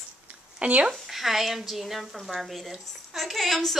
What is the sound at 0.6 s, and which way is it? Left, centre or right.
Speech, right.